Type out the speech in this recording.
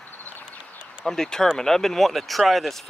I'm determined. I've been wanting to try this